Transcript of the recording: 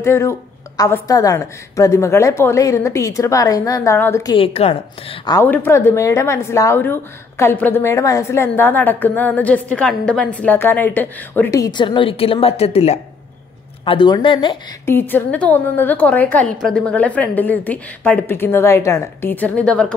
ഒരു അവസ്ഥ അതാണ്. പ്രതിമകളെ പോലെ ഇരുന്ന് ടീച്ചർ പറയുന്നത് എന്താണോ അത് കേൾക്കുകയാണ്. ആ ഒരു പ്രതിമയുടെ മനസ്സിൽ, ആ ഒരു കൽപ്രതിമയുടെ മനസ്സിൽ എന്താ നടക്കുന്നതെന്ന് ജസ്റ്റ് കണ്ട് മനസ്സിലാക്കാനായിട്ട് ഒരു ടീച്ചറിന് ഒരിക്കലും പറ്റത്തില്ല. അതുകൊണ്ട് തന്നെ ടീച്ചറിന് തോന്നുന്നത് കുറേ കൽപ്രതിമകളെ ഫ്രണ്ടിലിരുത്തി പഠിപ്പിക്കുന്നതായിട്ടാണ്. ടീച്ചറിന് ഇതവർക്ക്.